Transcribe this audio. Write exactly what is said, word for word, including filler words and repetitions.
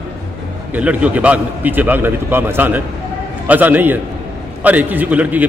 कि लड़कियों के भाग पीछे भागना भी तो काम आसान है, आसान नहीं है। अरे किसी को लड़की के।